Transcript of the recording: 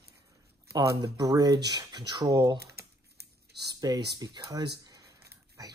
On the bridge control space, because I